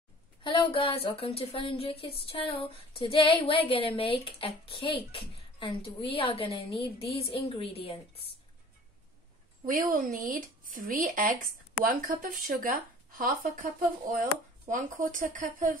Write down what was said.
Hello guys, welcome to Fun and Joy Kids channel. Today we're gonna make a cake and we are gonna need these ingredients. We will need 3 eggs, 1 cup of sugar, half a cup of oil, 1/4 cup of